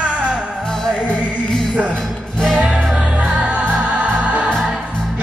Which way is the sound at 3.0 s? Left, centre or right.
Right.